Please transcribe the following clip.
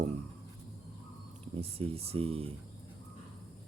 มี 44